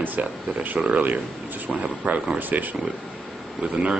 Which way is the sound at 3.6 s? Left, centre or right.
Right.